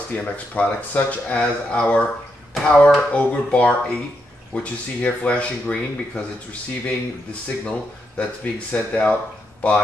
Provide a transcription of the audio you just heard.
DMX products, such as our PowerOgre Bar 8, which you see here flashing green because it's receiving the signal that's being sent out by